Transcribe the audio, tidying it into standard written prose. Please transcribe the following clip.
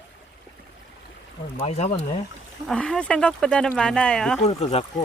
오늘 많이 잡았네. 아, 생각보다는 많아요. 미꾸리도 잡고.